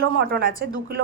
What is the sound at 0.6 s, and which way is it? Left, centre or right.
Speech, right.